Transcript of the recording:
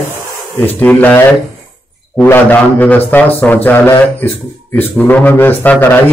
Street light, कूड़ादान व्यवस्था, शौचालय, स्कूलों में व्यवस्था कराई।